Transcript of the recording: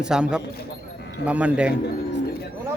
3ครับ บามันแดง